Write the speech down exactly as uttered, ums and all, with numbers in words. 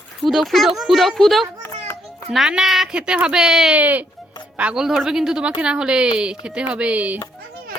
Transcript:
ফু দাও, ফু দাও, ফু দাও, ফু দাও। না না, খেতে হবে, পাগল ধরবে কিন্তু তোমাকে না হলে, খেতে হবে।